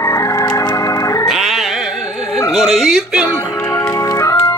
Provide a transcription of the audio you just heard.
I'm gonna eat them.